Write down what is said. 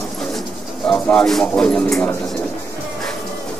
Waaw, maa bi ma xool ñan lañu war a taseel.